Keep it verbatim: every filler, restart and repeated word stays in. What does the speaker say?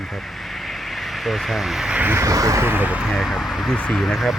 ครับ ก็สร้างวิถีขึ้นระบบแฮครับวันที่สี่นะครับ